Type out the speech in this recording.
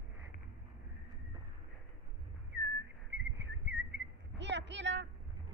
Kira, Kira.